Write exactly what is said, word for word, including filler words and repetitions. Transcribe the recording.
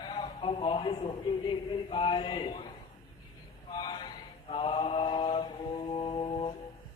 ก็ขอให้สุขยิ่งยิ่งขึ้นไป สาธุ